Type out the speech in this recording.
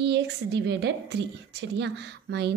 X divided 3, சரியா? Minus.